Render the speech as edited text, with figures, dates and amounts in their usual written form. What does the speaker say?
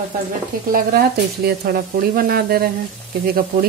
तबीयत ठीक लग रहा है तो इसलिए थोड़ा पूड़ी बना दे रहे हैं। किसी का पूड़ी।